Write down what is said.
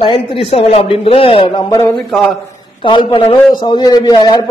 937 அப்படின்ற நம்பரை வந்து கால் பண்ணணும். Saudi Arabia.